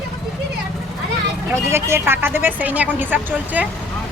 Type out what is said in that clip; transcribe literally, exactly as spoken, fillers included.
আর ওদিকে কে টাকা দেবে সেই নিয়ে এখন হিসাব চলছে।